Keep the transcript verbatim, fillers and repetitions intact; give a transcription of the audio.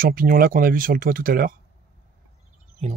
Champignon là qu'on a vu sur le toit tout à l'heure. Et non.